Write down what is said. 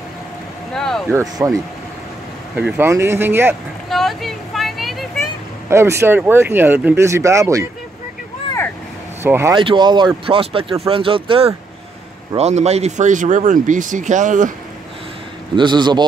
No. You're funny. Have you found anything yet? No, did you find anything? I haven't started working yet. I've been busy babbling. Work. So hi to all our prospector friends out there. We're on the mighty Fraser River in BC, Canada. And this is a